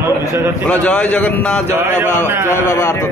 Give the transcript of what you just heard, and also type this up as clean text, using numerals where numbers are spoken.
ବୋଲ ଜୟ ଜଗନ୍ନାଥ, ଜୟ ବାବା, ଜୟ ବାବା।